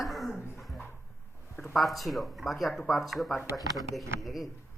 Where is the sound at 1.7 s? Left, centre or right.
Centre.